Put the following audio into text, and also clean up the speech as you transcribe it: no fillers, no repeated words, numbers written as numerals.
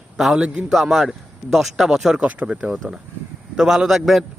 তাহলে কিন্তু আমার 10টা বছর কষ্ট পেতে হতো না। তো ভালো থাকবেন।